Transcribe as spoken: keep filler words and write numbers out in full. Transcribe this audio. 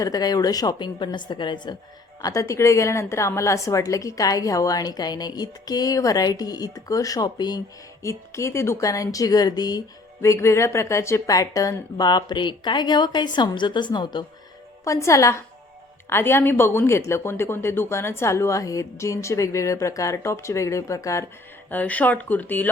तर काय एवढं शॉपिंग पण नसतं करायचं. आता तिकडे गेल्यानंतर आम्हाला असं वाटलं की काय घ्यावं आणि काय नाही. इतके व्हरायटी, इतकं शॉपिंग, इतके ते दुकानांची गर्दी, वेगवेगळ्या प्रकारचे पॅटर्न, बाप रे, काय घ्यावं काही समजतच नव्हतं. पण चला, आधी आम्ही बघून घेतलं कोणते कोणते दुकानं चालू आहेत. जीन्सचे वेगवेगळे प्रकार, टॉपचे वेगवेगळे प्रकार, शॉर्ट कुर्ती.